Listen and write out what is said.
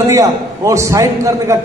दिया और साइन करने का।